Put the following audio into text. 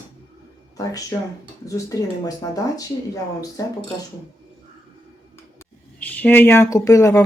Так що зустрінемось на дачі, і я вам все покажу. Ще я купила в